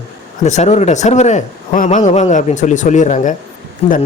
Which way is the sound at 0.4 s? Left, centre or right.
Left.